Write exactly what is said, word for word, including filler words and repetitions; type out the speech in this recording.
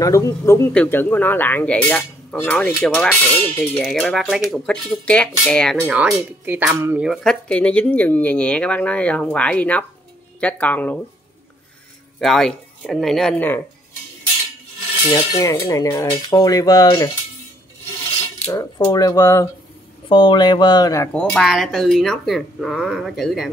Nó đúng đúng tiêu chuẩn của nó là như vậy đó. Con nói đi cho bác bác thử khi về cái bác bác lấy cái cục hít, cái cục két kè nó nhỏ như cái, cái tâm vậy, bác hít cái nó dính vô nhẹ nhẹ, các bác nói không phải inox, chết con luôn. Rồi anh này nó in nè, Nhật nha, cái này nè Forever nè. Đó, Forever, Forever là của ba lẻ tư inox nha, nó có chữ đàng.